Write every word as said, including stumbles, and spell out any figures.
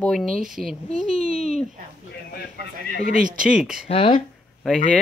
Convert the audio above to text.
Boy Nation. Look at these cheeks. Huh? Right here.